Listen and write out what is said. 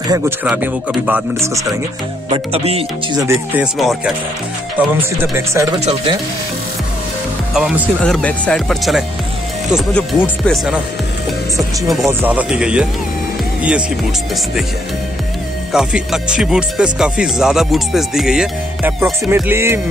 हैं कुछ खराबियाँ, वो कभी बाद में डिस्कस करेंगे, बट अभी चीज़ें देखते हैं इसमें और क्या क्या है। तो अब हम इसके जब बैक साइड पर चलते हैं, अब हम इसके अगर बैक साइड पर चलें तो उसमें जो बूट स्पेस है ना, वो सच्ची में बहुत ज़्यादा दी गई है। ये इसकी बूट स्पेस देखिए, काफ़ी अच्छी बूट स्पेस, काफ़ी ज़्यादा बूट स्पेस दी गई है। अप्रोक्सीमेटली।